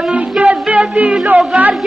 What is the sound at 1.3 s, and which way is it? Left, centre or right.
Speech, right.